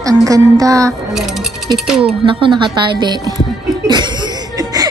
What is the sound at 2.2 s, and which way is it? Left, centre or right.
Speech, centre.